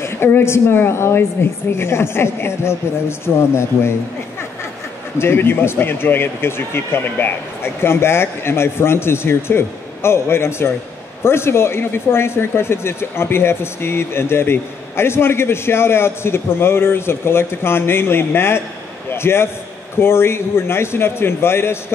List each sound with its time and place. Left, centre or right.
0.0 s speech: left
5.2 s speech: left